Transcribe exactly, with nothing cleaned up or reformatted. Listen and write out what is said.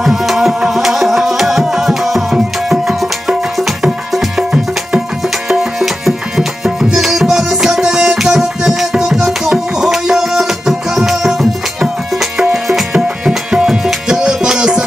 दिलबर सदे दर्दे तू तू हो यार दुखा। दिलबर।